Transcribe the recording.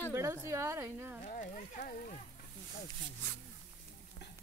बड़ा होशियार है ना।